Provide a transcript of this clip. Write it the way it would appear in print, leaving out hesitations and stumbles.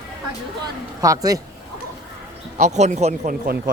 ผักทุกคน ผักสิ เอาคนคนคนคนคน